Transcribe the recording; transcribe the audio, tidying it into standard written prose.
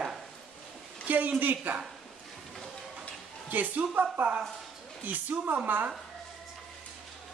Que indica que su papá y su mamá.